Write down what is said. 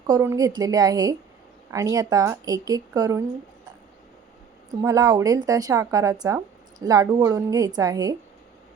करून घेतलेले आहे आणि आता एक एक करून तुम्हाला आवडेल तशा आकाराचा लाडू वळून घ्यायचा आहे.